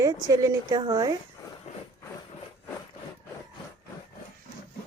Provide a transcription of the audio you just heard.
চেলে নিতে হয়।